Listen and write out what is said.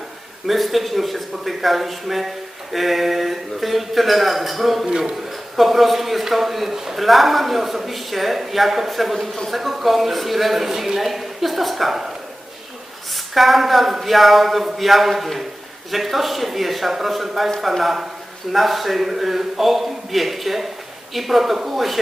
My w styczniu się spotykaliśmy, tyle razy w grudniu. Po prostu jest to dla mnie osobiście, jako przewodniczącego komisji rewizyjnej, jest to skandal. Skandal w biały dzień, że ktoś się wiesza, proszę Państwa, na naszym obiekcie i protokoły się